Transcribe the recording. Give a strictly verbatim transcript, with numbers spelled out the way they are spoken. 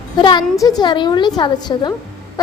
ഒരു അഞ്ച് ചെറിയുള്ളി ചതച്ചതും.